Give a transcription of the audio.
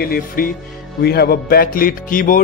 के लिए free. We have a backlit keyboard.